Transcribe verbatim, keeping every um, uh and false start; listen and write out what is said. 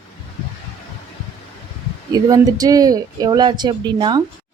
இது வந்துட்டு எவ்வளோ ஆச்சு அப்படின்னா.